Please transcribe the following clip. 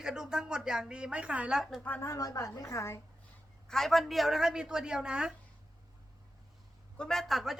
กระดุมทั้งหมดอย่างดีไม่ขายละ1,500 บาทไม่ขาย ขาย1,000นะคะ มีตัวเดียวนะ คุณแม่ตัดว่า